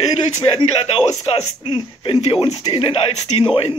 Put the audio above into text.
Mädels werden glatt ausrasten, wenn wir uns denen als die neuen